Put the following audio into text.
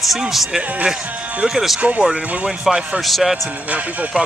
It seems you look at the scoreboard and we win 5 first sets, and people probably.